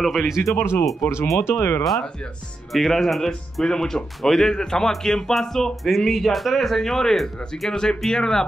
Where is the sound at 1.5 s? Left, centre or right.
Left.